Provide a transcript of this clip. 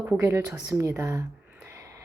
고개를 젓습니다.